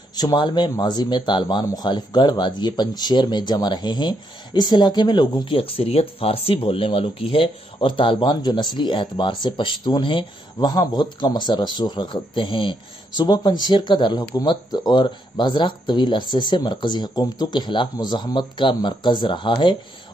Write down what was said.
शुमाल में माजी में तालिबान मुखालिफ गढ़ वादी पंजशेर में जमा रहे हैं। इस इलाके में लोगों की अक्सरियत फ़ारसी बोलने वालों की है और तालिबान जो नस्ली एतबार से पश्तून हैं वहाँ बहुत कम असर रसूख रखते हैं। सूबा पंजशेर का दारुल हुकूमत और बाज़राक तवील अरसे से मरकज़ी हुकूमतों के ख़िलाफ़ मुज़ाहमत का मरकज़ रहा है।